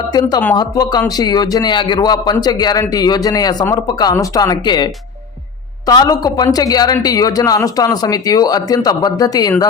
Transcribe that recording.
ಅತ್ಯಂತ ಮಹತ್ವಾಕಾಂಕ್ಷಿ ಯೋಜನೆಯಾಗಿರುವ ಪಂಚ ಗ್ಯಾರಂಟಿ ಯೋಜನೆಯ ಸಮರ್ಪಕ ಅನುಷ್ಠಾನಕ್ಕೆ ತಾಲೂಕು ಪಂಚ ಗ್ಯಾರಂಟಿ ಯೋಜನಾ ಅನುಷ್ಠಾನ ಸಮಿತಿಯು ಅತ್ಯಂತ ಬದ್ಧತೆಯಿಂದ.